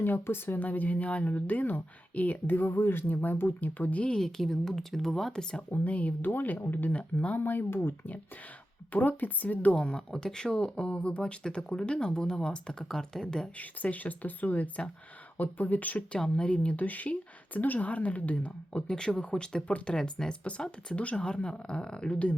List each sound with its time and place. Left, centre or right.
0.0 s speech: left
0.6 s speech: left
2.6 s speech: left
4.1 s speech: centre
5.7 s speech: left
6.9 s a woman's voice: left
7.3 s speech: left
8.9 s speech: left
9.7 s speech: centre
13.6 s speech: left
16.1 s a woman's voice: centre
18.9 s a woman's voice: centre